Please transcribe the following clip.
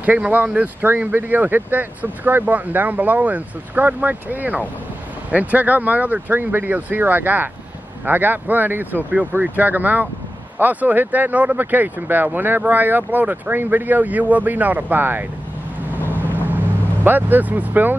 Came along this train video, hit that subscribe button down below and subscribe to my channel. And check out my other train videos here I got. I got plenty, so feel free to check them out. Also hit that notification bell. Whenever I upload a train video, you will be notified. But this was filmed